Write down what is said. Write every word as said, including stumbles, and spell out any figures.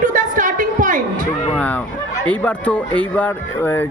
To the starting point. তো আহ, এইবার তো এইবার আহ,